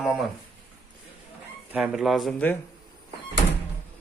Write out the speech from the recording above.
Hamamın təmir lazımdır.